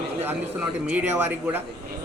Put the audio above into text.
అందిస్తున్నటువంటి మీడియా వారికి కూడా.